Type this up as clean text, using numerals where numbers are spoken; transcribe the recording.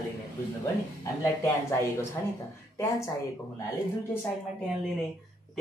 लिने, बुझ्नुभयो नि? हामीलाई ट्यान चाहिएको छ नि त। ट्यान चाहिएको हुनाले दुइटै साइडमा ट्यान लिने।